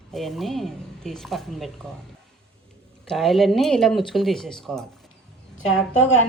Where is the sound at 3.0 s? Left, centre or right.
Centre.